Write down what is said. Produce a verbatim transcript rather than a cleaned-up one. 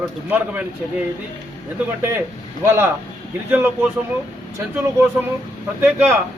దుర్మార్గమైన చర్య ఇది. ఎందుకంటే ఇవాళ గిరిజనుల కోసము, చెంచుల కోసము ప్రత్యేక.